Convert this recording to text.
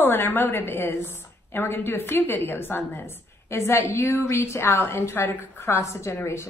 And our motive is, and we're going to do a few videos on this, is that you reach out and try to cross the generation.